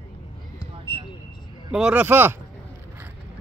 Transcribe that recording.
Vamos, Rafa.